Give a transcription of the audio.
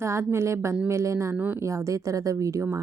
ಅದಾದಮೇಲೆ ಬಂದಮೇಲೆ ನಾನು ಯಾವುದೇ ಥರದ ವೀಡಿಯೋ.